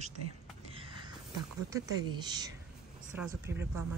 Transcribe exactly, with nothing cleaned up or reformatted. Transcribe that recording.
Так, вот эта вещь сразу привлекла мое